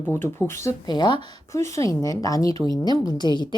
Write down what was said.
모두 복습해야 풀 수 있는 난이도 있는 문제이기 때문에.